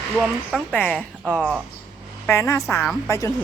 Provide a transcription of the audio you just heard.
รวมตั้งแต่ แปรหน้า 3 ไปจนถึง